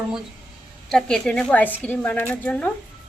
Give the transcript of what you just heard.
তরমুজটা কেটে নেব আইসক্রিম বানানোর জন্য।